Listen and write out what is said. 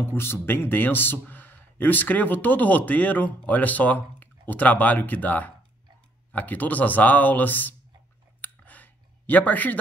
Um curso bem denso. Eu escrevo todo o roteiro, olha só o trabalho que dá. Aqui todas as aulas. E a partir